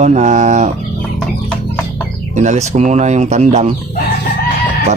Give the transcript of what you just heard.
Na inalis ko muna yung tandang.